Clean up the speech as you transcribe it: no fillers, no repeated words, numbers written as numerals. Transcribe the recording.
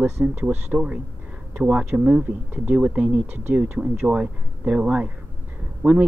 Listen to a story, to watch a movie, to do what they need to do to enjoy their life. When we